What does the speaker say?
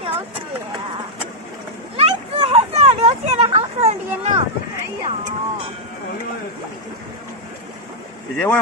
流血啊！那一只黑色流血了，好可怜哦。哪有？姐姐喂。